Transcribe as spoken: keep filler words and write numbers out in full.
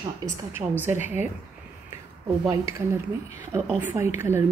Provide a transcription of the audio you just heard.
इसका ट्राउज़र है white colour में, of white colour में।